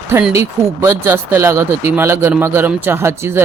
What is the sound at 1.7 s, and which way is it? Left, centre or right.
Speech, right.